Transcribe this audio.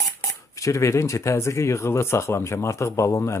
Fikir verin ki, təzyiqi yığılı saxlamışam. Artıq balon.